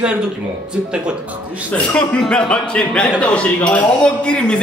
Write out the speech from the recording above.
替える時も絶対こうやって隠したい。そんなわけない。絶対お尻側。もう思いっきり見せ。